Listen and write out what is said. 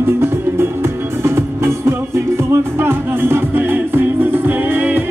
This world seems so much brighter, my friend seems to stay.